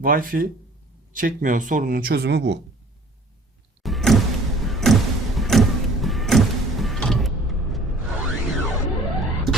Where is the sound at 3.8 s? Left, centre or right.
Centre.